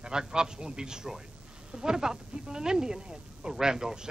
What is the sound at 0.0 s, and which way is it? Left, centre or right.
A woman's voice, centre.